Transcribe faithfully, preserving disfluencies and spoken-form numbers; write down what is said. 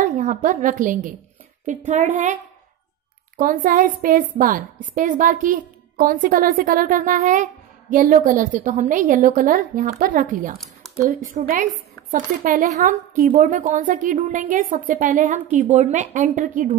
यहाँ पर रख लेंगे। फिर थर्ड है कौन सा है? Space bar. Space bar की कौन से कलर से कलर करना है? येलो कलर से, तो हमने येलो कलर यहाँ पर रख लिया। तो स्टूडेंट्स सबसे पहले हम कीबोर्ड में कौन सा की ढूंढेंगे? सबसे पहले हम कीबोर्ड में एंटर की ढूंढेंगे।